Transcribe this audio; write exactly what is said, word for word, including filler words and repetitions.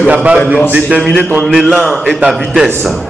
Capable de déterminer ton élan et ta vitesse.